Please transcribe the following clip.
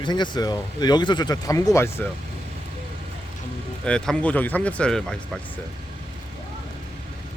생겼어요. 근데 여기서 저 담고 맛있어요. 담고. 네, 담고 저기 삼겹살 맛있어요.